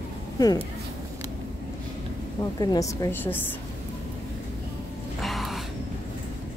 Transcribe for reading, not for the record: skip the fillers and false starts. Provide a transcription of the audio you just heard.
Well, goodness gracious.